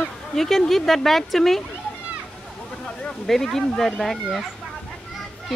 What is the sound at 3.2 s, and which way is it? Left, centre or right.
Speech, centre.